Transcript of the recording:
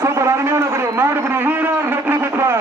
Super, அருமையான படி மாடுபிடி வீரர் வெற்றி பெற்றார்.